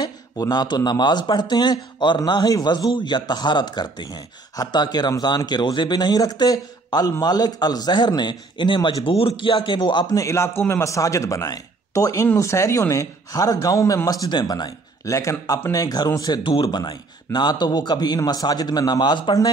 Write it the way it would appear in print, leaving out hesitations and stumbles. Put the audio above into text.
वो ना तो नमाज पढ़ते हैं और ना ही वज़ू या तहारत करते हैं, हत्ता कि रमज़ान के रोज़े भी नहीं रखते। अल मालिक अल ज़हर ने इन्हें मजबूर किया कि वो अपने इलाकों में मसाजिद बनाएं। तो इन नुसैरियों ने हर गांव में मस्जिदें बनाई, लेकिन अपने घरों से दूर बनाई। ना तो वो कभी इन मसाजिद में नमाज पढ़ने।